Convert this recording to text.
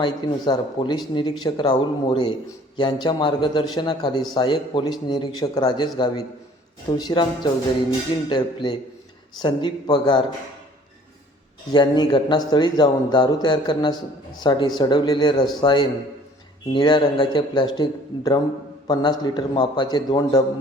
माहितीनुसार पोलीस निरीक्षक राहुल मोरे यांच्या मार्गदर्शनाखाली सहाय्यक पोलीस निरीक्षक राजेश गावित, तुळशीराम चौधरी, नितीन टपले, संदीप पगार यांनी घटनास्थळी जाऊन दारू तयार करण्यासाठी सडवलेले रसायन, निळ्या रंगाचे plastic drum 50 litre मापाचे दोन.